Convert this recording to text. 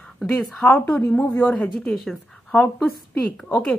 This, how to remove your hesitations, how to speak. Okay.